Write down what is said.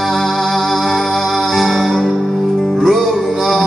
Rolling on.